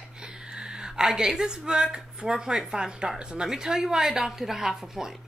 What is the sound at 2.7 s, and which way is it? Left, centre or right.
A woman's voice, centre.